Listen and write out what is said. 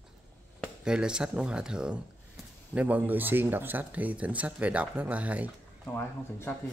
Đây là sách của Hòa Thượng. Nếu mọi người siêng đọc sách thì thỉnh sách về đọc rất là hay. Không ai không thỉnh sách thì.